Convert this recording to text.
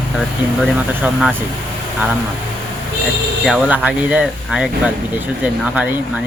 তারপর 3 ভরির মতো স্বর্ণ আছিল আঁর আম্মার। টিয়াগুলা হাগিরে আঁই একবার বিদেশত যাই ন ফারি, মানে।